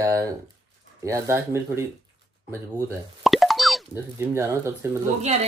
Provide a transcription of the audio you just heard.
याददाश्त मेरी थोड़ी मजबूत है, जब से जिम जा रहा हूँ तब से मतलब।